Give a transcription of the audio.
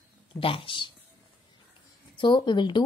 dash. So we will do